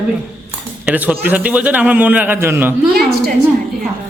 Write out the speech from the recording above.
এটা সত্যি সত্যি বলছো না আমার মন রাখার জন্য? পেঁয়াজটা ঝাল, হ্যাঁ।